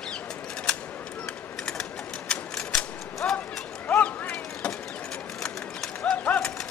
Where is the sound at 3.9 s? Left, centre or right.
Centre.